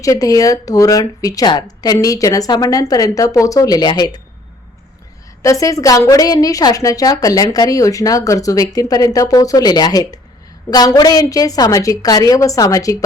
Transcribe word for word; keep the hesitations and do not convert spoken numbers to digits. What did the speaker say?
चे ध्येय, धोरण, विचार त्यांनी जनसामान्यांपर्यंत पोहोचवलेले आहेत. तसेच गांगोडे यांनी शासनाच्या कल्याणकारी योजना गरजू व्यक्तींपर्यंत पोहोचवलेल्या आहेत. गांगोडे यांचे सामाजिक कार्य व सामाजिक.